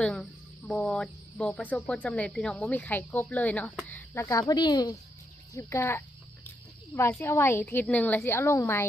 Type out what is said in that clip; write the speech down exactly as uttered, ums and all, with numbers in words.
บิ่งบ่บ่ประสบผลสำเร็จพี่น้องบ่มีไข่กบเลยเนาะแล้วก็พอดี ทิพก็ ว่าสิเอาไว้อาทิตย์หนึงแล้วสิเอาลงใหม่